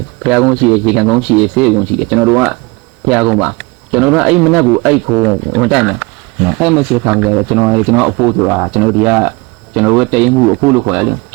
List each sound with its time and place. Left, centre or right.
0.2 s speech: centre